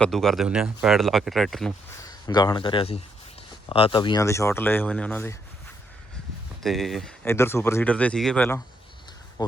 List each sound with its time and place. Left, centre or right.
0.0 s speech: centre
2.0 s speech: centre
6.6 s speech: centre